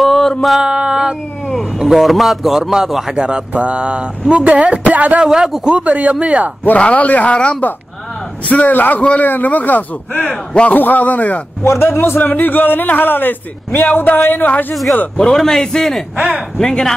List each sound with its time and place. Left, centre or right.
0.0 s a sound: centre
0.6 s a sound: centre
1.5 s cat: centre
1.8 s a man's voice: centre
3.2 s speech: centre
5.2 s speech: centre
5.7 s speech: right
6.1 s speech: centre
6.8 s speech: left
11.6 s a man's voice: left
15.3 s a man's voice: centre
16.2 s speech: right
16.5 s a man's voice: centre